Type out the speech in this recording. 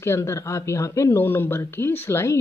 के अंदर आप यहाँ पे 9 नंबर की सिलाई।